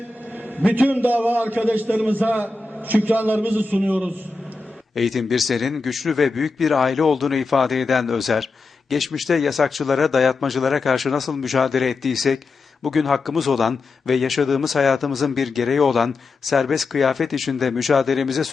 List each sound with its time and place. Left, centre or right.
0.4 s a man's voice: right
4.9 s a man's voice: centre